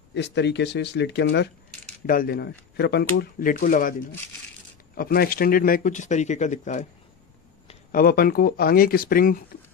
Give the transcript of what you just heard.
इस तरीके से इस लिड के अंदर डाल देना है। फिर अपन को लिड को लगा देना है। अपना एक्सटेंडेड मैग कुछ इस तरीके का दिखता है। अब अपन को आगे एक स्प्रिंग।